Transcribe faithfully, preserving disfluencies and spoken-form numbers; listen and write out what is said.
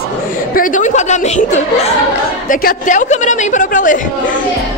Perdão o enquadramento. É que até o cameraman parou pra ler.